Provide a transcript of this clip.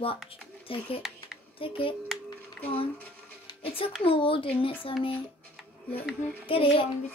Watch. Take it. Take it. Go on. It took my wool, didn't it, Sammy? Look. Get it.